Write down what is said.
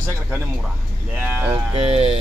Regane murah. Ya. Oke.